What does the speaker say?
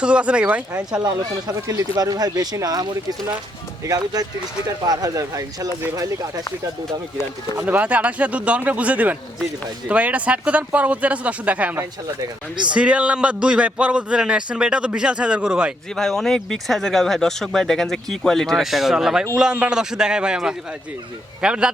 সুযোগ আছে নাকি ভাই? হ্যাঁ ইনশাল্লাহ আলোচনা সাপেক্ষে নিতে পারবে ভাই, বেশি না আহামরি কিছু না। এই গাভী ভাই 30 লিটার পার হয়ে যাবে ভাই ইনশাল্লাহ। যে ভাই লিখ 28 লিটার দুধ আমি গ্যারান্টি দেবো। আপনি ভাই 28 লিটার দুধ দহন করে বুঝে দিবেন? জি জি ভাই, জি। তো ভাই এটা সেট করে দেন, পরবর্তী এটা দর্শক দেখাই আমরা। হ্যাঁ, ইনশাল্লাহ দেখেন। সিরিয়াল নাম্বার 2 ভাই, পরবর্তী যেটা নিয়ে আসছেন ভাই, এটা তো বিশাল সাইজের গরু ভাই। জি ভাই, অনেক বিগ সাইজের গাভী ভাই। দর্শক ভাই দেখেন যে কি কোয়ালিটির একটা গাভী। মাশাআল্লাহ ভাই, উলান পানা দর্শক দেখাই ভাই আমরা। জি ভাই, জি জি। গাভীর দাঁত।